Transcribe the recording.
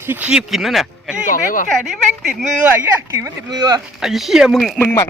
ที่คีบกินนั่นน่ะ กินกล่องหรือเปล่า แก่นี่แม่งติดมือว่ะเหี้ยกลิ่นมันติดมือว่ะ ไอ้เหี้ยมึงหมัก